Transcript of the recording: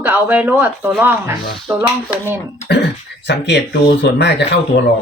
ก็เอาไว้โลดตัวร่องนะตัวร่องตัวเน้น สังเกตดูส่วนมากจะเข้าตัวรอง